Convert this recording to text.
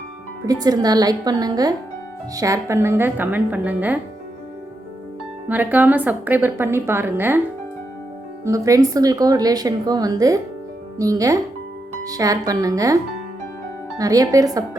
பிடிச்சிருந்தா லைக் பண்ணுங்கள், ஷேர் பண்ணுங்கள், கமெண்ட் பண்ணுங்கள். மறக்காமல் சப்ஸ்கிரைபர் பண்ணி பாருங்கள். உங்கள் ஃப்ரெண்ட்ஸுங்களுக்கும் ரிலேஷனுக்கும் வந்து நீங்கள் ஷேர் பண்ணுங்கள். நிறைய பேர்.